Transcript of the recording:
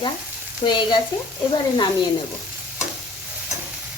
হয়ে গেছে, এবারে নামিয়ে নেব।